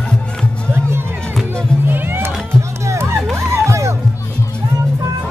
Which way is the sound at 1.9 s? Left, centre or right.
Right.